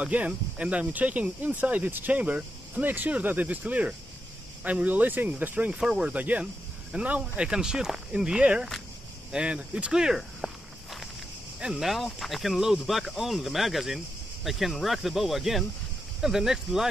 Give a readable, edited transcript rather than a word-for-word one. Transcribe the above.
Again, and I'm checking inside its chamber to make sure that it is clear. I'm releasing the string forward again, and now I can shoot in the air, and it's clear. And now I can load back on the magazine, I can rack the bow again, and the next live